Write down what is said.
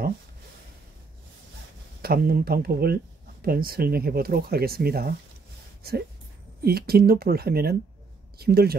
감는 방법을 한번 설명해 보도록 하겠습니다. 이 긴 로프를 하면은 힘들죠.